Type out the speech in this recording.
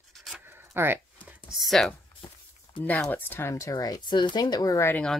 All right, so now it's time to write. So the thing that we're writing on